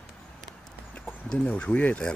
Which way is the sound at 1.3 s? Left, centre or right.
Centre.